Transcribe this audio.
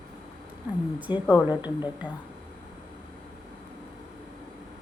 5 ഹോളിട്ടുണ്ട് കേട്ടോ.